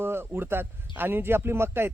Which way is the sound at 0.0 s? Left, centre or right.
Right.